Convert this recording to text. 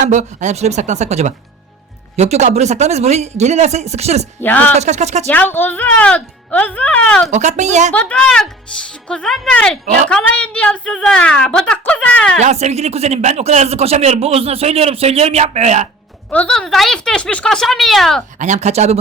Bu. Annem şuraya bir saklansak mı acaba? Yok yok abi, buraya saklanamayız. Buraya gelirlerse sıkışırız. Ya. Kaç kaç kaç kaç kaç. Ya uzun. Uzun. Ok atmayın ya. Bıdık. Şş, kuzenler yakalayın diyorum size. Bıdık kuzen. Ya sevgili kuzenim, ben o kadar hızlı koşamıyorum. Bu uzuna söylüyorum söylüyorum, yapmıyor ya. Uzun zayıf düşmüş, koşamıyor. Annem kaç abi.